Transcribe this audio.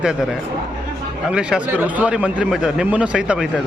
ಇದ್ದಾರೆ ಕಾಂಗ್ರೆಸ್ ಶಾಸಕರು, ಉಸ್ತುವಾರಿ ಮಂತ್ರಿ ಬೈತಾರೆ, ನಿಮ್ಮನ್ನು ಸಹಿತ ಬೈತಾ ಇದ್ದಾರೆ.